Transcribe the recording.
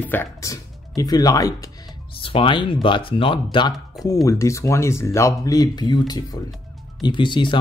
Effect. If you like, it's fine, but not that cool. This one is lovely, beautiful. If you see some